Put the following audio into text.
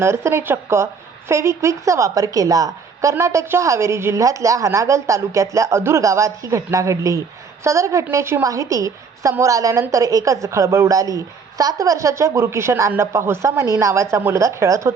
नर्सने चक्क फेविक्विकचा वापर केला. कर्नाटकच्या हावेरी जिल्ह्यातल्या हनागल तालुक्यातल्या अदूर गावात ही घटना घडली. सदर घटनेची माहिती समोर आल्यानंतर एकच खळबळ उडाली. 7 वर्षाच्या गुरुकिशन अन्नप्पा होसामनी नावाचा मुलगा खेळत होता.